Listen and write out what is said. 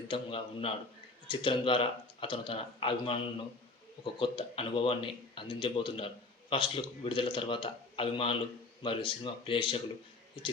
సిద్ధంగా ఉన్నాడు. ఈ చిత్రం ద్వారా అతను తన అభిమానులను ఒక కొత్త అనుభవాన్ని అందించబోతున్నారు. ఫస్ట్ లుక్ విడుదల తర్వాత అభిమానులు మరియు సినిమా ప్రేక్షకులు ఈ.